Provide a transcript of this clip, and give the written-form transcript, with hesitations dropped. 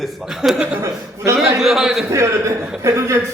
맞다. 배동현 구단 사이드. 배동현.